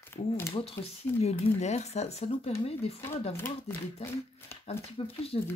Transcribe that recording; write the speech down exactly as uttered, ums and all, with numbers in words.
Ou votre signe lunaire. Ça, ça nous permet des fois d'avoir des détails, un petit peu plus de détails.